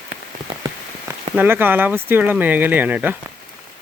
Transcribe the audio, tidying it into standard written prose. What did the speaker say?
നല്ല കാലാവസ്ഥയുള്ള മേഖലയാണ് കേട്ടോ.